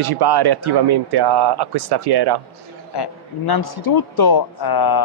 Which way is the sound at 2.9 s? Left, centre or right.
Left.